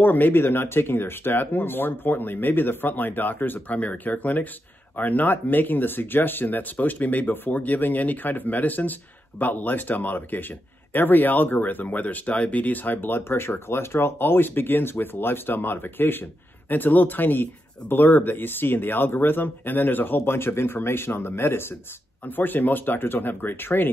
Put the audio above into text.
Or maybe they're not taking their statins. Or more importantly, maybe the frontline doctors, the primary care clinics, are not making the suggestion that's supposed to be made before giving any kind of medicines about lifestyle modification. Every algorithm, whether it's diabetes, high blood pressure, or cholesterol, always begins with lifestyle modification. And it's a little tiny blurb that you see in the algorithm, and then there's a whole bunch of information on the medicines. Unfortunately, most doctors don't have great training.